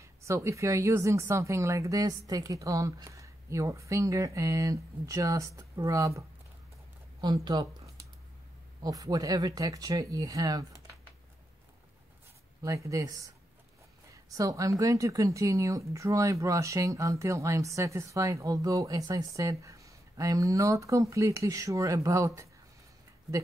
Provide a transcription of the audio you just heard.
So if you're using something like this, take it on your finger and just rub on top of whatever texture you have, like this. So I'm going to continue dry brushing until I'm satisfied, although, as I said, I'm not completely sure about the